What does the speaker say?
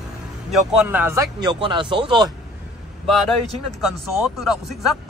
Nhiều con là rách, nhiều con là xấu rồi. Và đây chính là cái cần số tự động xích rắc.